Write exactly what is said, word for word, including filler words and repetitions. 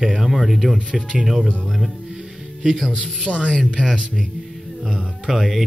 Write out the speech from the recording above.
Okay, I'm already doing fifteen over the limit. He comes flying past me, uh, probably eighty.